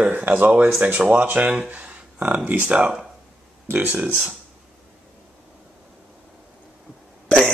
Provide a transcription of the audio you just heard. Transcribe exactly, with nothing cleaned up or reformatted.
As always, thanks for watching. Uh, beast out. Deuces.